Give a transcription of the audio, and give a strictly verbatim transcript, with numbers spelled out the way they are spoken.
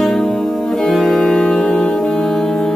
(no speech)